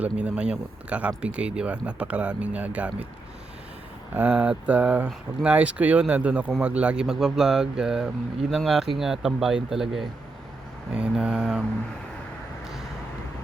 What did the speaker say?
Alam niyo naman yung kakamping kayo, di ba? Napakaraming gamit. At pag naayos ko yun, nandun ako lagi magva-vlog. Yun ang aking tambayan talaga eh. And